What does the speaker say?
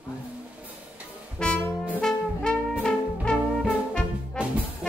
(no speech)